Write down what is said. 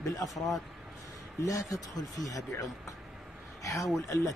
بالأفراد لا تدخل فيها بعمق، حاول ألا.